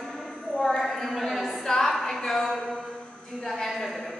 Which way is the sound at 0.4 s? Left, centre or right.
Centre.